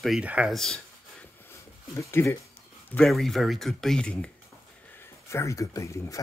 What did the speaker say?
Bead has that give it very, very good beading. Very good beading.